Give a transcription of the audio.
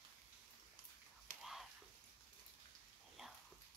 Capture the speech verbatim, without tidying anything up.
Look at that. Hello.